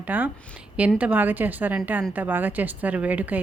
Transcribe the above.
ఎంత బాగా చేస్తారంటే అంత బాగా చేస్తారు వేడుక.